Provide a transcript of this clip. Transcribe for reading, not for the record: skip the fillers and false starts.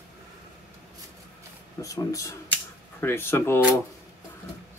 This one's pretty simple.